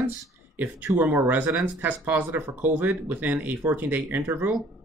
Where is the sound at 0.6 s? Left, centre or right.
Right.